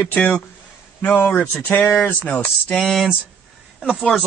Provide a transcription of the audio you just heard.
Too. No rips or tears, no stains, and the floors.